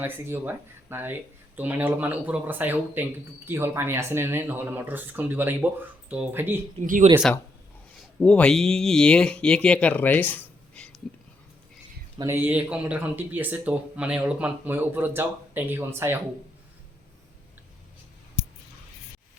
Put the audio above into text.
লাগছে, কি হ'ব নাই। তো মানে অলপমান ওপৰৰ পৰা চাই আহোঁ টেংকিটোত কি হ'ল, পানী আছেনে নাই, নহ'লে মটৰ চুইচখন দিব লাগিব। তো ভাইটি, তুমি কি কৰি আছা? অ' ভাই, ये क्या कर रहा है? মানে ইয়ে কম্পিউটাৰখন টিপি আছে। তো মানে অলপমান মই ওপৰত যাওঁ, টেংকিখন চাই আহোঁ।